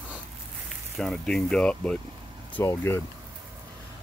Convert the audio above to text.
Kind of dinged up, but it's all good.